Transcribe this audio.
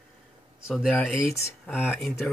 So there are 8 inter.